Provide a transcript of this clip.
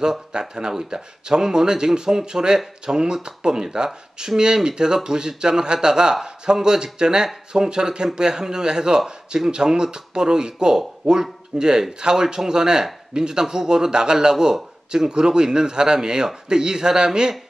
나타나고 있다. 정모는 지금 송철의 정무특보입니다. 추미애 밑에서 부실장을 하다가 선거 직전에 송철의 캠프에 합류해서 지금 정무특보로 있고 올 이제 4월 총선에 민주당 후보로 나가려고 지금 그러고 있는 사람이에요. 근데 이 사람이